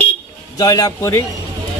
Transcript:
জয়লাভ করি।